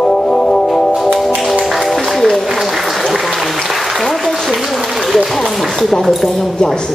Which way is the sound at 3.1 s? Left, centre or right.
Centre.